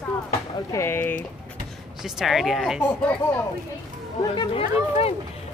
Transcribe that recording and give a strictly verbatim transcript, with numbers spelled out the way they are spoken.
Okay. She's tired, guys. Look, I'm having fun.